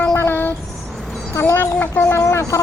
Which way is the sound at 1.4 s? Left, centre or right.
Left.